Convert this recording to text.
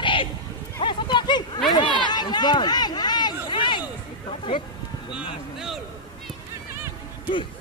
Satu lagi. Nice.